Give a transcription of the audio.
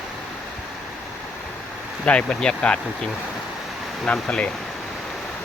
ได้บรรยากาศจริงๆ น้ำทะเล